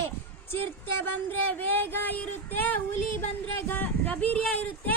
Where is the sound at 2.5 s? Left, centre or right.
Left.